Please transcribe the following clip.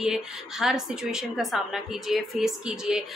हर situation का सामना कीजिए, फेस कीजिए।